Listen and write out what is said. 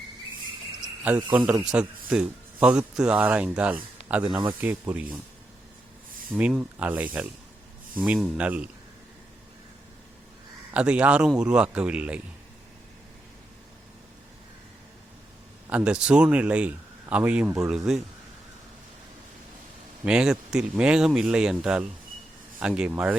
அது கொஞ்சம் சத்து பகுத்து ஆராய்ந்தால் அது நமக்கே புரியும். மின் அலைகள், மின்னல், அதை யாரும் உருவாக்கவில்லை. அந்த சூழ்நிலை அமையும் பொழுது மேகத்தில் மேகம் இல்லை என்றால் அங்கே மழை.